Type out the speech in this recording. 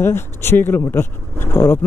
है 6 किलोमीटर और अपना।